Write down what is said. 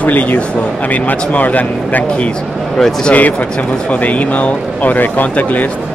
Really useful. I mean, much more than keys. Great stuff. See, for example, for the email or the contact list.